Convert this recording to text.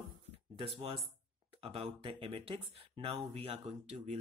This was about the emetics. Now we are going to